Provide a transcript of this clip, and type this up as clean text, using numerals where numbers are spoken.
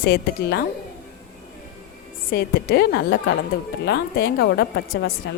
சேர்த்துக்கலாம். சேர்த்துட்டு நல்லா கலந்து விட்டுடலாம். தேங்காவோட பச்சை வாசனை.